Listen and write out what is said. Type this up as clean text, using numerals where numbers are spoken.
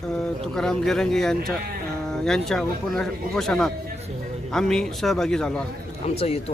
तुकाराम गेरंगे यांच्या उपोषणात आम्ही सहभागी झालो आहोत. आमचा हेतू.